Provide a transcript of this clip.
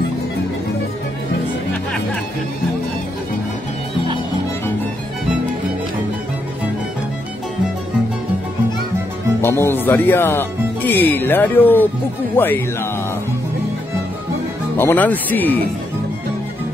Vamos, Daría Hilario Pucuhuayla. Vamos, Nancy.